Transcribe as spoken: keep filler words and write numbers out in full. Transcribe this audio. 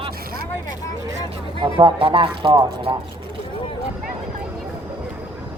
เอาซอดตะนางต่อนี่ละ